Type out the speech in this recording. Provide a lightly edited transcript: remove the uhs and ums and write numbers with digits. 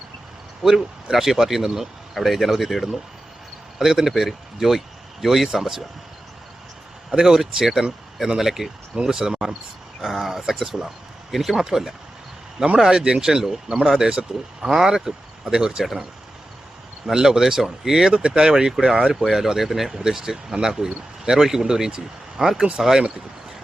ഒരു രാഷ്ട്രീയ പാർട്ടിയിൽ നിന്ന് അവിടെ ജനവിധി തേടുന്നു. അദ്ദേഹത്തിന്റെ പേര് ജോയി സാംബശിവൻ. അദ്ദേഹം ഒരു ചേട്ടൻ എന്ന നിലയ്ക്ക് 100% സക്സസ്ഫുള്ളാണ്. എനിക്ക് മാത്രമല്ല, നമ്മുടെ ആ ജംഗ്ഷനിലോ നമ്മുടെ ആ ദേശത്തോ ആർക്കും അദ്ദേഹം ഒരു ചേട്ടനാണ്. നല്ല ഉപദേശമാണ്. ഏത് തെറ്റായ വഴിയിൽ കൂടെ ആര് പോയാലും അദ്ദേഹത്തിനെ ഉപദേശിച്ച് നന്നാക്കുകയും നേർവഴിക്ക് കൊണ്ടുവരികയും ചെയ്യും. ആർക്കും സഹായമെത്തിക്കും.